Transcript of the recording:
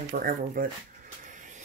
Forever, but.